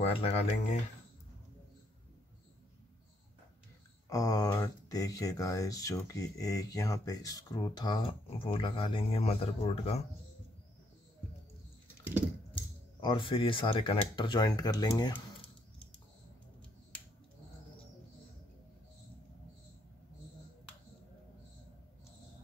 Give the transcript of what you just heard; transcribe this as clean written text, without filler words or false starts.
Wire लगा लेंगे। और देखिए गाइस, जो कि एक यहाँ पे स्क्रू था वो लगा लेंगे मदरबोर्ड का, और फिर ये सारे कनेक्टर जॉइंट कर लेंगे।